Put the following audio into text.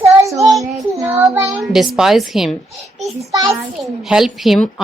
So let no one despise him. Despise him. Help him.